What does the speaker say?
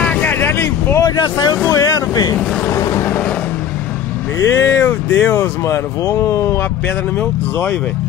Já limpou, já saiu doendo, filho. Meu Deus, mano. Voou uma pedra no meu zóio, velho.